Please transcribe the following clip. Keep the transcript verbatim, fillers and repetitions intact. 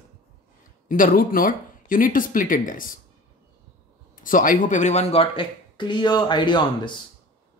In the root node, you need to split it, guys. So I hope everyone got a clear idea on this.